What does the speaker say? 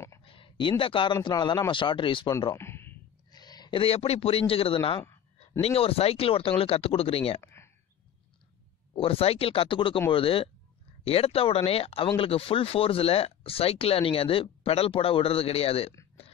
இந்த காரணத்தினால தான் நம்ம ஸ்டார்டர் யூஸ் பண்ணுறோம். இதை எப்படி புரிஞ்சுக்கிறதுனா, நீங்கள் ஒரு சைக்கிள் ஒருத்தவங்களுக்கு கற்றுக் கொடுக்குறீங்க. ஒரு சைக்கிள் கற்றுக் கொடுக்கும்பொழுது எடுத்த உடனே அவங்களுக்கு ஃபுல் ஃபோர்ஸில் சைக்கிளை நீங்கள் வந்து பெடல் போட விடுறது கிடையாது.